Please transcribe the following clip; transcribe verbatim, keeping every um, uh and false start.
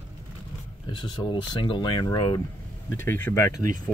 This is a little single lane road that takes you back to these four.